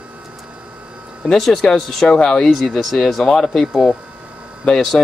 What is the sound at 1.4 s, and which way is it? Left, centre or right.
Speech, centre.